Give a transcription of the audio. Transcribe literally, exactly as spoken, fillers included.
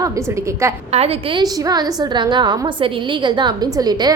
அப்படின்னு சொல்லிட்டு கேட்க, அதுக்கு சிவா வந்து சொல்றாங்க, ஆமா சார் இல்லீகல் தான் அப்படின்னு சொல்லிட்டு.